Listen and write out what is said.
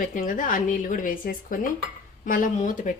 పెట్టినాం కదా, ఆ నీళ్ళు కూడా వేసేసుకొని మళ్ళీ మూత పెట్టి.